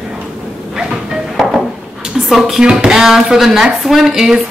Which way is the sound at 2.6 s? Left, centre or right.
Centre.